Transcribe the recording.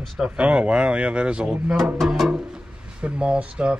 Stuff. Oh wow, yeah, that is old. Metal bin, good mall stuff.